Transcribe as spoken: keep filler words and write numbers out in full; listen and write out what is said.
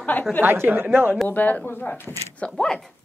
I can no, no. A little bit. What was that? So what?